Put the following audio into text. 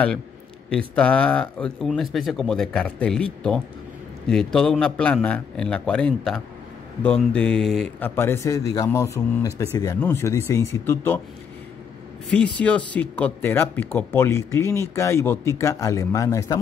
Está una especie como de cartelito de toda una plana en la 40, donde aparece, digamos, una especie de anuncio. Dice Instituto Fisiopsicoterápico, Policlínica y Botica Alemana. Está